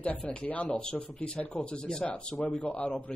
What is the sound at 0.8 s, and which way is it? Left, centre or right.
Speech, left.